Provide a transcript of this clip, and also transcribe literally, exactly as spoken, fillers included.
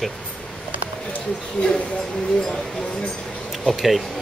Good. Okay.